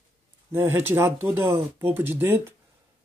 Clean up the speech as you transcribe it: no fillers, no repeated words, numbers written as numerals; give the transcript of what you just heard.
né, retirado toda a polpa de dentro.